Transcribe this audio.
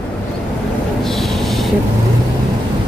ชึบ